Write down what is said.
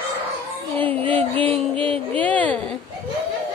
G, g, g, g.